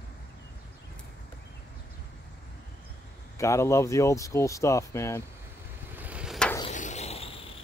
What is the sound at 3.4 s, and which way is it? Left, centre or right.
Speech, centre.